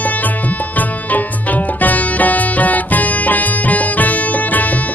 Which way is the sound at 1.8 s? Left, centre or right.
Left.